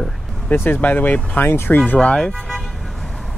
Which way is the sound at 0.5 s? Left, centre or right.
Left.